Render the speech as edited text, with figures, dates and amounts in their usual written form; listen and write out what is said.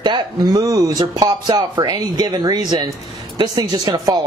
That moves or pops out for any given reason, this thing's just going to fall